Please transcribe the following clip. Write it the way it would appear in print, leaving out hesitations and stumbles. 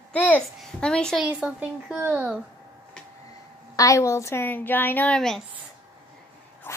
This. Let me show you something cool. I will turn ginormous.